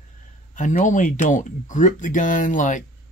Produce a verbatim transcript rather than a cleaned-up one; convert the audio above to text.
I normally don't grip the gun like